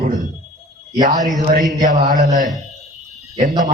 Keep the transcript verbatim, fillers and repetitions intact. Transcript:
யார் இதுவரை இந்தியாவை ஆளல, எந்த.